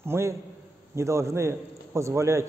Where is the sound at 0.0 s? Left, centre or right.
Right.